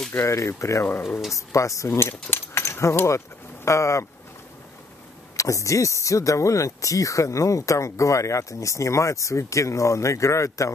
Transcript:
Болгарии прямо спасу нету. Вот. А здесь все довольно тихо, ну, там говорят, они снимают свое кино, но играют там.